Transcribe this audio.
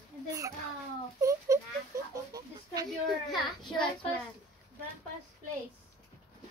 And then, describe your She likes grandpa's place.